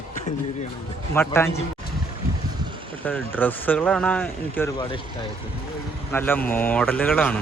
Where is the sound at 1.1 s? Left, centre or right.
Centre.